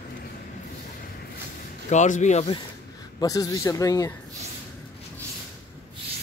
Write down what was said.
Cars भी यहाँ पे, बसेस भी चल रही हैं।